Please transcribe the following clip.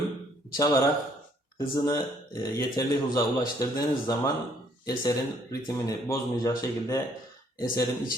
Çalarak hızını yeterli hıza ulaştırdığınız zaman eserin ritmini bozmayacak şekilde eserin.